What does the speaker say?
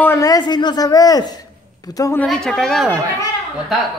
Ese y no sabes. Pues tú es una bicha cagada. Contá.